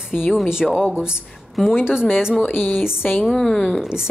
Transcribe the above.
Filmes, jogos, muitos mesmo, e sem